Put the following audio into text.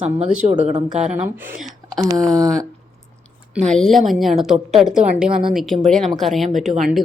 സമ്മതിച്ചു കൊടുക്കണം. കാരണം നല്ല മഞ്ഞാണ്. തൊട്ടടുത്ത് വണ്ടി വന്ന് നിൽക്കുമ്പോഴേ നമുക്കറിയാൻ പറ്റും വണ്ടി.